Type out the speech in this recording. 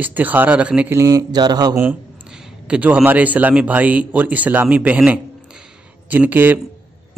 इस्तिखारा रखने के लिए जा रहा हूँ कि जो हमारे इस्लामी भाई और इस्लामी बहनें जिनके।